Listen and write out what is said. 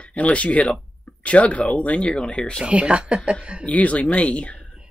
Unless you hit a chug hole, then you're going to hear something. Yeah. Usually me.